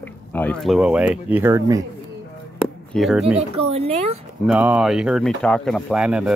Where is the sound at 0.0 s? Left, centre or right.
Centre.